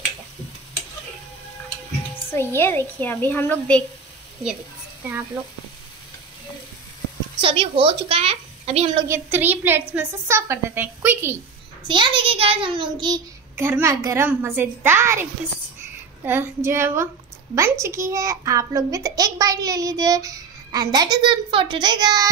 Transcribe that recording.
सो ये देखिए अभी हम लोग ये देख सकते हैं आप लोग। सो अभी हो चुका है। अभी हम लोग ये 3 प्लेट्स में से सर्व कर देते हैं क्विकली। सो यहाँ देखिए गाइस, हम लोगों की गर्मा गर्म मज़ेदार जो है वो बन चुकी है। आप लोग भी तो एक बाइट ले लीजिए। And that is it for today guys.